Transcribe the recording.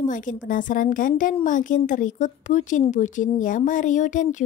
Makin penasaran kan dan makin terikut bucin-bucinnya Mario dan